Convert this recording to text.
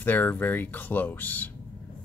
They're very close.